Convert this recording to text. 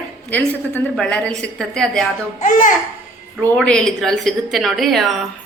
ಎಲ್ಲಿ ಸಿಗ್ತತೆ ಅಂದರೆ ಬಳ್ಳಾರಿಯಲ್ಲಿ ಸಿಗ್ತತೆ. ಅದು ಯಾವುದೋ ರೋಡ್ ಹೇಳಿದ್ರು, ಅಲ್ಲಿ ಸಿಗುತ್ತೆ ನೋಡಿ.